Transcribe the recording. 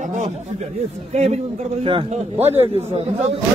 क्या?